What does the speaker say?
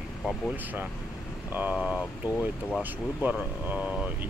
побольше, то это ваш выбор.